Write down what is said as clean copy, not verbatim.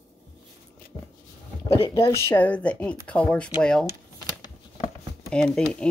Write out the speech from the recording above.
But it does show the ink colors well, and the